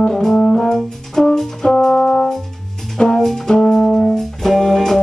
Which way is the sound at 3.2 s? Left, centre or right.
Centre.